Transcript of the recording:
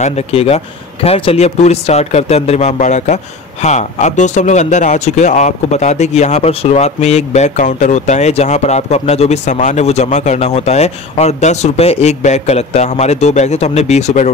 रखिएगा। खैर चलिए अब टूर स्टार्ट करते हैं अंदर इमामबाड़ा का। हाँ अब दोस्तों हम लोग अंदर आ चुके हैं। आपको बता दें कि यहाँ पर शुरुआत में एक बैग काउंटर होता है जहाँ पर आपको अपना जो भी सामान है वो जमा करना होता है और 10 रुपये एक बैग का लगता है। हमारे दो बैग थे तो हमने 20 रुपये।